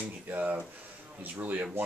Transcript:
He's really a